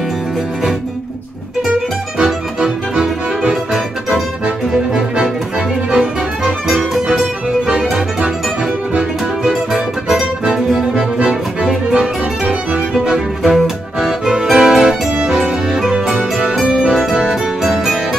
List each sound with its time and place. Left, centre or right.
2.1 s music: centre
5.9 s music: centre
9.5 s music: centre
11.0 s music: right
13.4 s music: centre
17.3 s music: centre